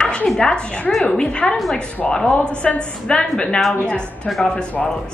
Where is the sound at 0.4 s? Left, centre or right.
Centre.